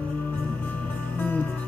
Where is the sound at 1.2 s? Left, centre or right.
Left.